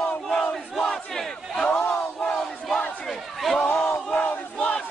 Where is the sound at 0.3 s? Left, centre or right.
Centre.